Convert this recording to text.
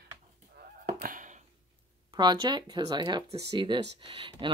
project because I have to see this. And